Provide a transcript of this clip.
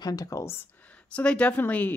Pentacles. So they definitely